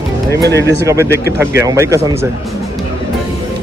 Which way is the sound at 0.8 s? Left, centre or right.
Centre.